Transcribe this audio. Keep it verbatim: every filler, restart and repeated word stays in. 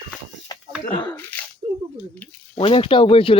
অনেকটা উপরে চলে।